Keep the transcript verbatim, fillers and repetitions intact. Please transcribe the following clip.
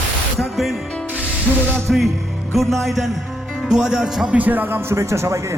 থাকবেন। শুভরাত্রি, good night and দু হাজার ছাব্বিশের আগাম শুভেচ্ছা সবাইকে।